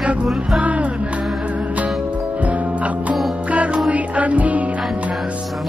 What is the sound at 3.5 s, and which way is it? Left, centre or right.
Music, right.